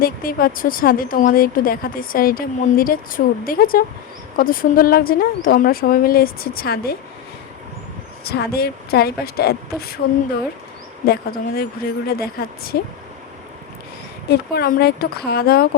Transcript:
দেখতেই পাচ্ছ ছাদে তোমাদের একটু দেখাতে চাই, এটা মন্দিরের চূড়, দেখেছো কত সুন্দর লাগছে না? তো আমরা সবাই মিলে এসেছি ছাদে। ছাদের চারিপাশটা এত সুন্দর, দেখো তোমাদের ঘুরে ঘুরে দেখাচ্ছি। এরপর আমরা একটু খাওয়া দাওয়া।